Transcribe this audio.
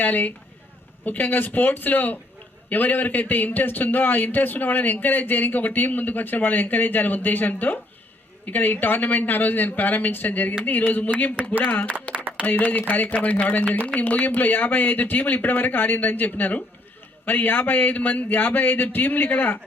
చేయాలి. ముఖ్యంగా స్పోర్ట్స్లో ఎవరెవరికైతే ఇంట్రెస్ట్ ఉందో ఆ ఇంట్రెస్ట్ ఉన్న వాళ్ళని ఎంకరేజ్ చేయడానికి ఒక టీం ముందుకు వచ్చిన వాళ్ళని ఎంకరేజ్ చేయాలనే ఉద్దేశంతో ఇక్కడ ఈ టోర్నమెంట్ ఆ రోజు నేను ప్రారంభించడం జరిగింది. ఈరోజు ముగింపు కూడా మరి ఈరోజు ఈ కార్యక్రమానికి రావడం జరిగింది. ఈ ముగింపులో 55 టీములు ఇప్పటివరకు ఆడిండ్రని చెప్పినారు. మరి 55 టీములు ఇక్కడ.